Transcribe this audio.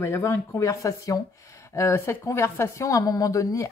Il va y avoir une conversation. Cette conversation, à un moment donné,